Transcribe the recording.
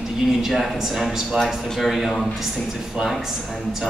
The Union Jack and St Andrew's flags, they're very distinctive flags, and